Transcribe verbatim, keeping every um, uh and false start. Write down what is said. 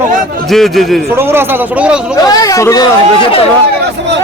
জি জি জি ছোট বড় আছে, ছোট বড়, ছোট বড়। ছোট করে দেখি।